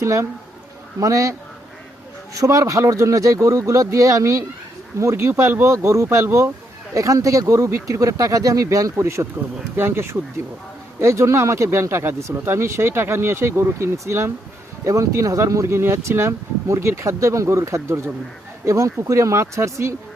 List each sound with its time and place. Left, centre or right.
0.0 s speech: right
9.7 s speech: right